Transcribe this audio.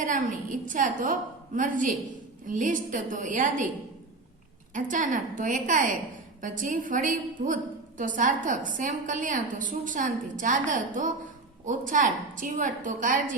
પેરામણી, ઈચ્છા તો મરજી, લિસ્ટ તો યાદી, અચાનક તો એકાએક, પછી ફળીભૂત તો સાર્થક, ક્ષેમ કલ્યાણ તો સુખ શાંતિ, ચાદર તો ઓછાડ, ચીવટ તો કાળજી.